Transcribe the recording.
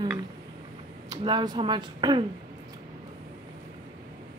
That is how much.